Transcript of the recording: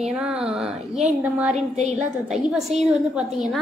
ஏன்னா ஏன் இந்த மாதிரின்னு தெரியல. அதை தயவு செய்து வந்து பார்த்தீங்கன்னா.